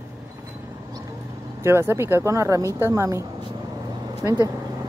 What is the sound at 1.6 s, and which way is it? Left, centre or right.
Speech, centre.